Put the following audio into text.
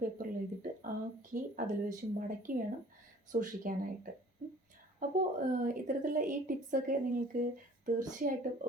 പേപ്പറിൽ എഴുതിയിട്ട് ആ കീ അതിൽ വെച്ച് മടക്കി വേണം സൂക്ഷിക്കാനായിട്ട്. അപ്പോൾ ഇത്തരത്തിലുള്ള ഈ ടിപ്സൊക്കെ നിങ്ങൾക്ക് തീർച്ചയായിട്ടും.